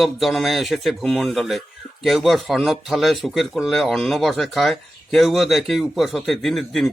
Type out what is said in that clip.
জন্মে এসেছে ভূমণ্ডলে। কেউ বা স্বর্ণথালে সুখের করলে অন্ন বসে খায়, কেউ বা দেখি উপসতে দিনের দিন।